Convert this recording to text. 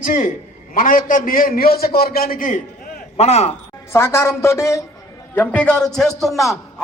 మన యొక్క నియోజకవర్గానికి మన సహకారంతో ఎంపీ గారు చేస్తున్న.